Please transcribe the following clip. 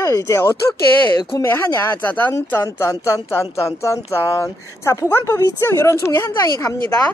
이제 어떻게 구매하냐. 짜잔 짠 짠 짠 짠 짠 짠 짠. 자, 보관법이 있죠. 이런 종이 한 장이 갑니다.